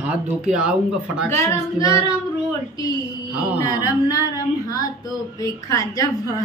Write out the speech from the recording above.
हाथ धो के आऊंगा फटाक से। गरम गरम रोटी, हाँ। नरम नरम हाथों पे खाजा।